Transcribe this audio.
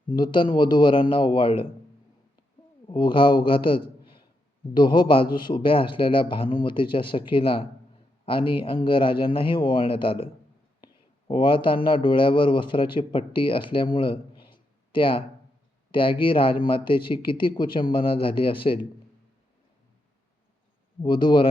नूतन वधूवरांना ओवाळलं. ओघाओघातच दोहोबाजूस उभ्या असलेल्या भानुमतीच्या सखीला आणि अंगराजांनाही ओवाळण्यात आलं. ओवाळताना डोळ्यावर वस्त्राची पट्टी असल्यामुळं त्या त्यागी राजमातेची किती कुचंबना झाली असेल. वधूवरांनी.